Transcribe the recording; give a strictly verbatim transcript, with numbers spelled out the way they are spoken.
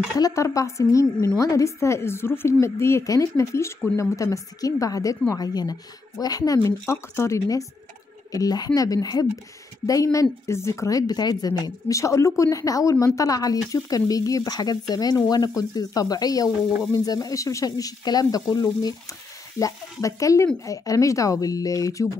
تلات أربع سنين من وأنا لسه الظروف المادية كانت مفيش، كنا متمسكين بعادات معينة، وإحنا من أكتر الناس اللي إحنا بنحب دايما الذكريات بتاعت زمان. مش هقول لكم ان إحنا أول ما نطلع على اليوتيوب كان بيجيب حاجات زمان وأنا كنت طبيعية ومن زمان، مش مش، مش الكلام ده كله، لا بتكلم أنا مش دعوه باليوتيوب.